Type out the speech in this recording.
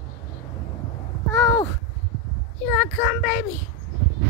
Oh, here I come, baby.